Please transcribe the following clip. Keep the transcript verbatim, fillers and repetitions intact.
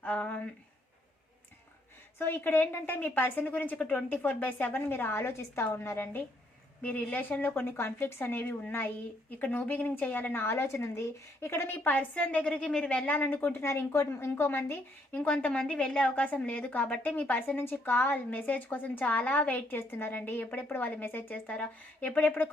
So ఇక్కడ ఏంటంటే మీ person గురించి ఇక్కడ twenty four by seven మీరు ఆలోచిస్తూ ఉన్నారండి. మీ రిలేషన్లో కొన్ని కాన్ఫ్లిక్ట్స్ అనేవి ఉన్నాయి. ఇక్కడ న్యూ బిగినింగ్ చేయాలన్న ఆలోచన ఉంది. ఇక్కడ మీ పర్సన్ దగ్గరికి మీరు వెళ్ళాలనుకుంటున్నారు. ఇంకో ఇంకో మంది ఇంకొంతమంది వెళ్ళే అవకాశం లేదు కాబట్టి మీ పర్సన్ నుంచి కాల్, మెసేజ్ కోసం చాలా వెయిట్ చేస్తున్నారండి. ఎప్పుడెప్పుడు వాళ్ళు మెసేజ్ చేస్తారా, ఎప్పుడెప్పుడు.